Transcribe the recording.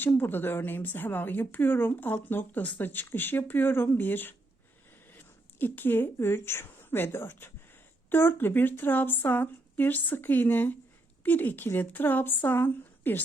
Şimdi burada da örneğimizi hemen yapıyorum. Alt noktasına çıkış yapıyorum. 1, 2, 3 ve 4. Dörtlü bir trabzan, bir sık iğne, bir ikili trabzan, bir